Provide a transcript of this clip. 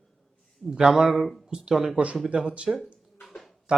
Grammar বুঝতে অনেক অসুবিধা হচ্ছে।